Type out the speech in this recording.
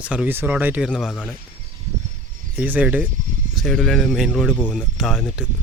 Service റോഡായിട്ട് വരുന്ന ഭാഗമാണ്. ഈ സൈഡിലാണ് മെയിൻ റോഡ് പോകുന്നത് താഴ്ന്നിട്ട്.